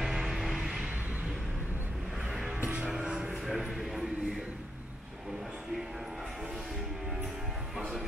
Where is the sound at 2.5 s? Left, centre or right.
Right.